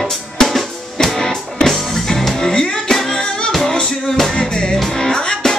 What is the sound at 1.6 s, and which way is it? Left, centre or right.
Music, centre.